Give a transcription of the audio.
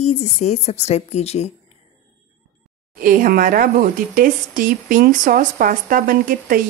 Please इसे subscribe कीजिए। ये हमारा बहुत ही tasty pink sauce pasta बनके तैयार।